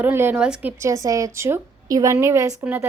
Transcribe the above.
లేని వాళ్ళు స్కిప్ చేసేయచ్చు. ఇవన్నీ వేసుకున్న.